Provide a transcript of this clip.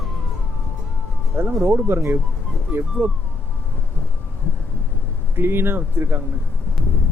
அதெல்லாம் ரோடு பாருங்கள், எவ்வளோ க்ளீனாக வச்சுருக்காங்கன்னு.